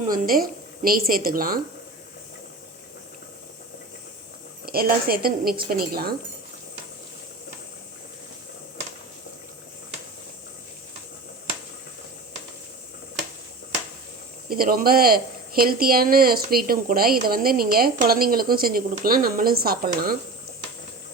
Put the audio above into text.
வந்து நெய் சேர்த்துக்கலாம். எல்லாம் சேர்த்து மிக்ஸ் பண்ணிக்கலாம். இது ரொம்ப ஹெல்த்தியான ஸ்வீட்டும் கூட. இதை வந்து நீங்கள் குழந்தைங்களுக்கும் செஞ்சு கொடுக்கலாம், நம்மளும் சாப்பிட்லாம்.